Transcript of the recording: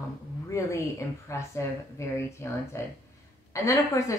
Really impressive, very talented. And then, of course, there's